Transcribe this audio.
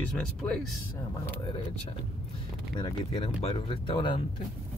Business Place, a mano derecha. Mira, aquí tienen varios restaurantes.